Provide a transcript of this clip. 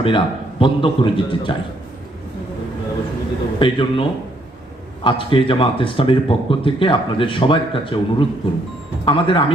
ইসলামীরা বন্ধ করে দিতে চাই। এই জন্য আজকে জামাত ইসলামের পক্ষ থেকে আপনাদের সবার কাছে অনুরোধ করব, আমাদের আমি।